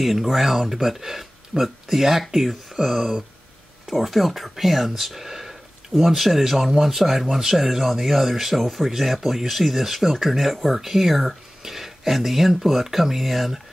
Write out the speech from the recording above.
And ground, but the active or filter pins, one set is on one side, one set is on the other. So for example, you see this filter network here and the input coming in.